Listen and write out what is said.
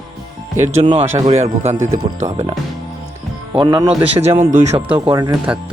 এর জন্য আশা করি আর ভোগান্তিতে পড়তে হবে না। অন্যান্য দেশে যেমন 2 সপ্তাহ কোয়ারেন্টাইনে থাকতে।